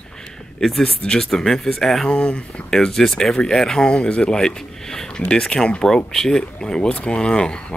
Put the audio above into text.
Is this just the Memphis at home? Is this every at home? Is it like discount broke shit? Like, what's going on?